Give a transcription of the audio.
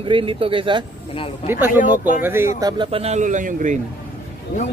Green dito guys ha. Hindi pa sumuko kasi tabla panalo lang yung green. Yung